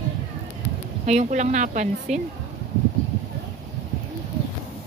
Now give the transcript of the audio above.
Ngayon ko lang napansin.